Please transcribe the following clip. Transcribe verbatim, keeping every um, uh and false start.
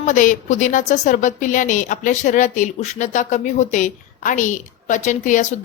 मध्ये पुदिनाचा सरबत पिल्याने आपल्या शरीरातील उष्णता कमी होते आणि पचनक्रिया सुद्धा.